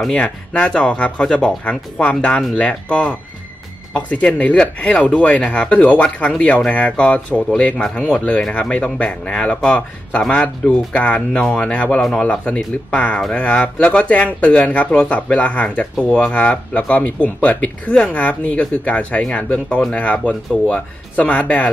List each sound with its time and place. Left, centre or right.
0.1 s speech: left
5.7 s speech: left
7.7 s speech: centre; by 21.6 s left